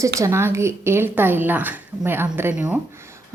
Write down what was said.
ಚೆನ್ನಾಗಿ ಹೇಳ್ತಾ ಇಲ್ಲ ಅಂದರೆ ನೀವು.